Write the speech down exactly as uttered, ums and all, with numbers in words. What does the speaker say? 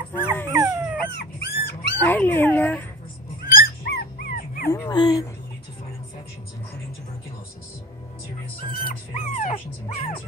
Hi. Hi, Layla. Come on. Ability to fight infections, including tuberculosis, serious, sometimes fatal infections and cancer.